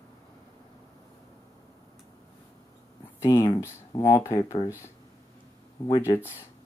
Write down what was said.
Themes, wallpapers, widgets.